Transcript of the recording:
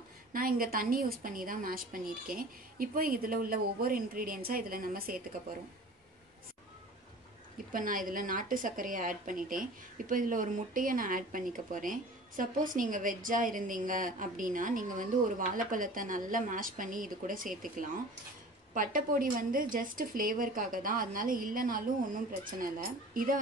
நான் இங்கே தண்ணி யூஸ் பண்ணி தான் மேஷ் பண்ணியிருக்கேன். இப்போ இதில் உள்ள ஒவ்வொரு இன்க்ரீடியன்ஸாக இதில் நம்ம சேர்த்துக்க போகிறோம். இப்போ நான் இதில் நாட்டு சர்க்கரையை ஆட் பண்ணிட்டேன். இப்போ இதில் ஒரு முட்டையை நான் ஆட் பண்ணிக்க போகிறேன். சப்போஸ் நீங்கள் வெஜ்ஜாக இருந்தீங்க அப்படின்னா நீங்கள் வந்து ஒரு வாழைப்பழத்தை நல்லா மேஷ் பண்ணி இது கூட சேர்த்துக்கலாம். பட்டைப்பொடி வந்து ஜஸ்ட் ஃப்ளேவருக்காக தான், அதனால இல்லைனாலும் ஒன்றும் பிரச்சனை இல்லை. இதை